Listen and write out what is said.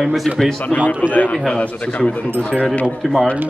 Immer die besten Routen und Wege herauszusuchen, dass ich halt den optimalen.